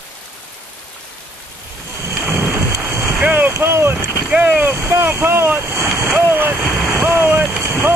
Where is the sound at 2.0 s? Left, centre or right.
Right.